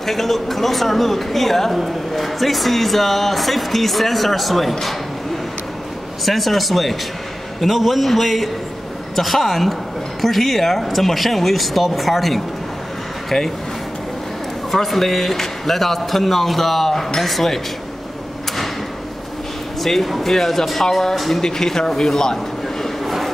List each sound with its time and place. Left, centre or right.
0.0 s speech: centre
6.2 s speech: centre
14.7 s speech: centre
19.8 s speech: centre
21.1 s speech: centre
21.4 s speech: centre